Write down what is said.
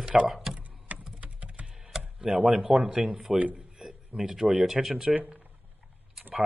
Color. Now, one important thing for me to draw your attention to, part